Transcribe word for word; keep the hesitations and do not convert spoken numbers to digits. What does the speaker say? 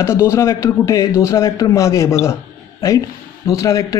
आता दुसरा वेक्टर कुठे आहे? दुसरा वेक्टर मागे आहे बघा, राईट? दुसरा वेक्टर.